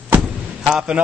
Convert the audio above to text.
Hopping up.